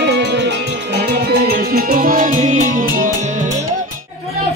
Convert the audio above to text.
দেখা পেয়েছি তোমায়।